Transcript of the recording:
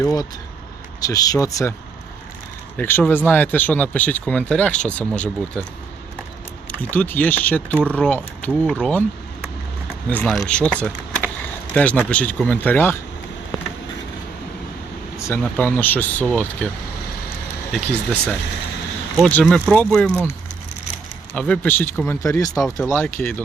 Чи що це. Якщо ви знаєте, що, напишіть в коментарях, що це може бути. І тут є ще турон. Не знаю, що це. Теж напишіть в коментарях. Це, напевно, щось солодке. Якийсь десерт. Отже, ми пробуємо. А ви пишіть коментарі, ставте лайки і до